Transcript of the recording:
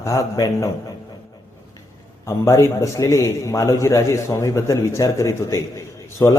भाग 92. अंबारीत बसलेले मालोजी राजे स्वामीबद्दल विचार करीत होते.